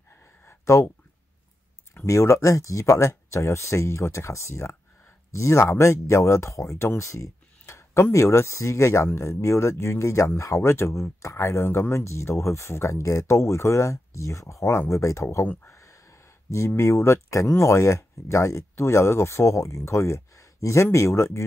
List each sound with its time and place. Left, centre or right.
0.7 s speech: left
2.0 s speech: left
12.9 s speech: left
15.7 s a sound: left
17.6 s speech: left